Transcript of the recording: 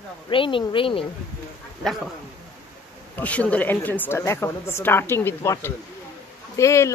Raining, raining. দেখো কি সুন্দর এন্ট্রেন্সটা দেখো, starting with what they.